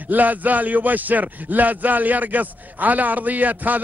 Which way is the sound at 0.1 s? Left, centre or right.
Right.